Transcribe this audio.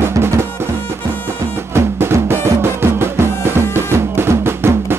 (no speech)